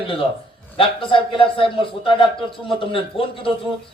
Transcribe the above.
ले जाओ। डॉक्टर साहेब केला, साहेब, म स्वतः डॉक्टर छू, म तमने फोन कीधो छू।